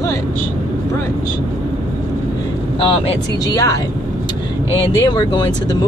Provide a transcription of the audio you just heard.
Lunch, brunch, at TGI. And then we're going to the